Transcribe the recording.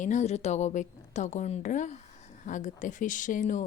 ಏನಾದರೂ ತಗೊಂಡ್ರೆ ಆಗುತ್ತೆ. ಫಿಶ್ ಏನು.